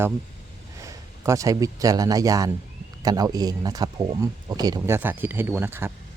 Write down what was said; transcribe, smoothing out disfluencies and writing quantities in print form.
ก็ใช้วิจารณญาณกันเอาเองนะครับผมโอเคเดี๋ยวผมจะสาธิตให้ดูนะครับ